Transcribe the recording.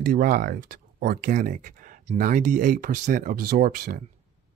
Derived, organic, 98% absorption.